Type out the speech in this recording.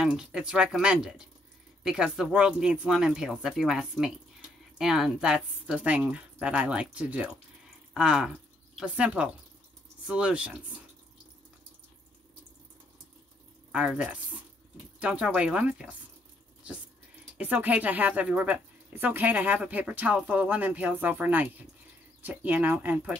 And it's recommended because the world needs lemon peels, if you ask me. And that's the thing that I like to do. But simple solutions are this. Don't throw away your lemon peels. Just, it's okay to have everywhere, but it's okay to have a paper towel full of lemon peels overnight, and put